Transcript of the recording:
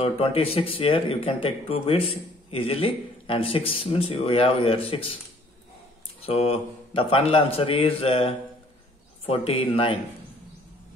So 26 here you can take 2 beads easily, and 6 means you have here 6. So the final answer is 49.